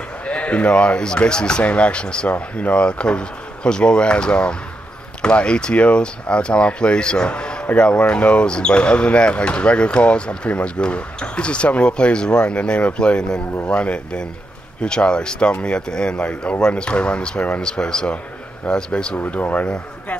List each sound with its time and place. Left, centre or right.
0.2 s speech: left
19.1 s speech: left